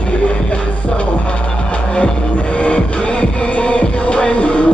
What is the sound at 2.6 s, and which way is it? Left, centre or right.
Music, left.